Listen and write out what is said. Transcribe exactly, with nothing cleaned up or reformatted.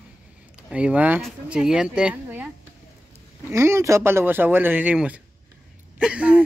Ahí va, siguiente. Mm, sopa los abuelos hicimos.